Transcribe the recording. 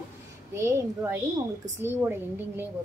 இதே எம்ப்ராய்டிங் உங்களுக்கு ஸ்லீவோட எண்டிங்லேயே வரும்.